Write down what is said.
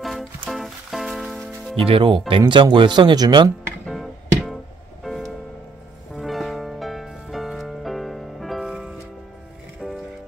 이대로 냉장고에 숙성해주면.